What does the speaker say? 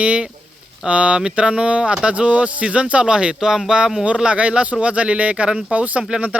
मित्रांनो, आता जो सीझन चालू आहे तो आंबा मोहर लागायला सुरुवात झालेली आहे, कारण पाऊस संपल्यानंतर.